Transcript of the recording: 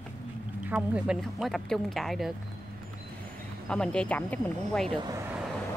Không thì mình không có tập trung chạy được. Thôi mình chạy chậm chắc mình cũng quay được.